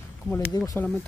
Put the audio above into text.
Como les digo, solamente